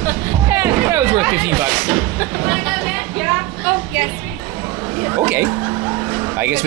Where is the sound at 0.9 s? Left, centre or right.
Right.